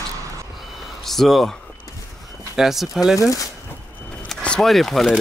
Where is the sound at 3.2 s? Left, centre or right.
Left.